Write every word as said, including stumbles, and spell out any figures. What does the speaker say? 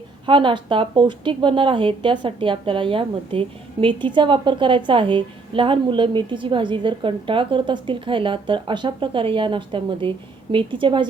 हा नाश्ता पौष्टिक बनणार आहे, त्यासाठी आपल्याला यामध्ये मेथीचा वापर करायचा आहे. लहान मुलं मेथीची भाजी जर कंटाळा करत असतील खायला तर अशा प्रकारे या नाश्त्यामध्ये मेथीच्या भाजी.